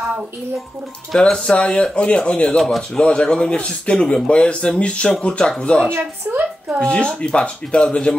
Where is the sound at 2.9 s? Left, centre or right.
Left.